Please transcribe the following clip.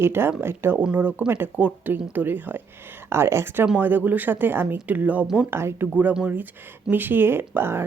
এটা একটা অন্যরকম একটা কোটিং তৈরি হয়। আর এক্সট্রা ময়দাগুলোর সাথে আমি একটু লবণ আর একটু গুঁড়ামরিচ মিশিয়ে আর